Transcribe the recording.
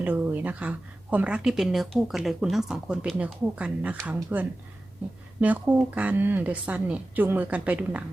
เลยนะคะ ความรักที่เป็นเนื้อคู่กันเลย คุณทั้งสองคนเป็นเนื้อคู่กันนะคะเพื่อน เนื้อคู่กัน The Sun เนี่ยจูงมือกันไปดูหนัง